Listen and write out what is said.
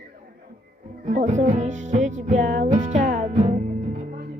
Po co niszczyć białe ściany?